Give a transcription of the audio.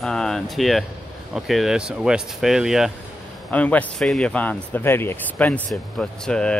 And here, okay, there's Westfalia. I mean, Westfalia vans, they're very expensive, but